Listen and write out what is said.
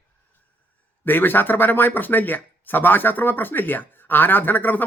ദൈവശാസ്ത്രപരമായ പ്രശ്നമില്ല, സഭാശാസ്ത്രമായ പ്രശ്നമില്ല, ആരാധനക്രമ.